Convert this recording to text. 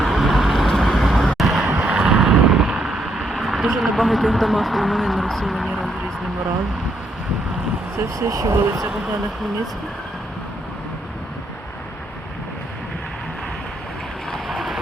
Дуже на багатьох домах у Львові нарисовані різні мурали. Це все ще вулиця Богдана Хмельницького.